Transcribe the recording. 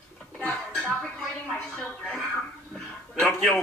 Stop recording my children. Tant qu'il y a.